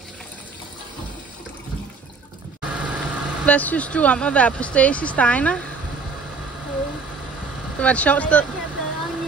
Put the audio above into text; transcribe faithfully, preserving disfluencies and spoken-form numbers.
Hvad synes du om at være på Stacy's Diner? Det var et sjovt sted.